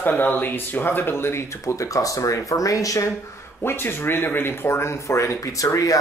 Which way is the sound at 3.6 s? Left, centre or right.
Left.